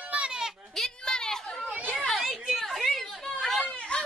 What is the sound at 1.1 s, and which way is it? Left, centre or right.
Chatter, centre.